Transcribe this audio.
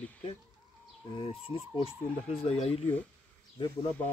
Birlikte sinüs boşluğunda hızla yayılıyor ve buna bağlı.